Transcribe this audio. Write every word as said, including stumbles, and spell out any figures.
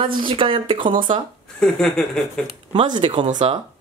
じ時間やってこの差、マジでこの差。